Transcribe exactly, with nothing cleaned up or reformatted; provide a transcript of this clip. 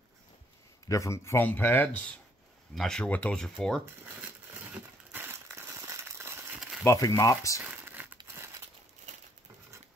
Different foam pads. Not sure what those are for. Buffing mops.